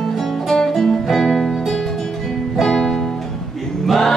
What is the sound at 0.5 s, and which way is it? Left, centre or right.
Music, centre.